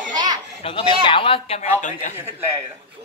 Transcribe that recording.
Đừng có biểu cảm quá, camera cận Như Hitler vậy đó.